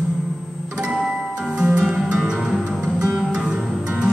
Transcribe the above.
(no speech)